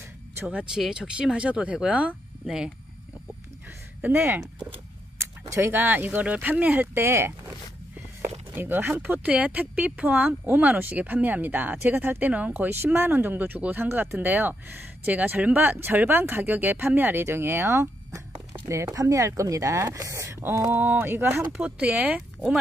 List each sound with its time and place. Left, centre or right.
0.7 s speech: centre
2.4 s speech: centre
4.1 s speech: right
5.6 s speech: right
6.2 s speech: right
6.9 s speech: right
8.5 s speech: right
12.5 s speech: right
18.7 s speech: right
20.2 s a sound: right
20.7 s speech: right
21.5 s speech: right